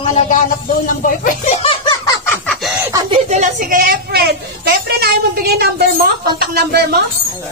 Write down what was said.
Mga naghanap doon ng boyfriend. Andito lang si Kuya Efren. Kuya Efren, ayaw mo bigay number mo? Contact number mo?